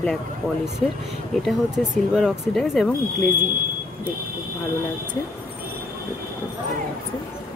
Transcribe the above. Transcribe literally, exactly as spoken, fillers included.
Black পলিশের। এটা হচ্ছে silver oxidise এবং গ্লেজি, দেখতে খুব ভালো লাগছে, দেখতে খুব ভালো লাগছে।